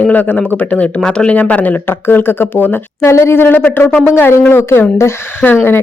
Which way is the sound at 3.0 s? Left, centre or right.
Left.